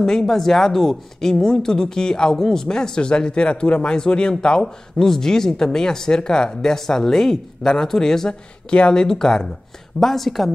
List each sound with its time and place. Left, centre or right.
0.0 s speech: centre
9.9 s speech: centre